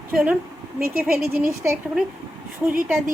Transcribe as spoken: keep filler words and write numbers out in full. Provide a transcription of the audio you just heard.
চলুন মেখে ফেলি জিনিসটা একটুখানি। সুজিটা দিয়ে।